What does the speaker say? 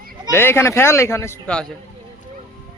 এখানে ফেল, এখানে শুকা আছে।